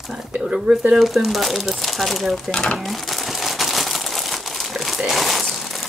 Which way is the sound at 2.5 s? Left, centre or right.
Left.